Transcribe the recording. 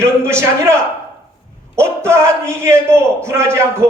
이런 것이 아니라 어떠한 위기에도 굴하지 않고.